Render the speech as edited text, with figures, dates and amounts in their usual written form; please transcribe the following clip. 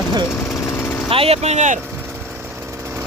Hi చెప్పండి గారు.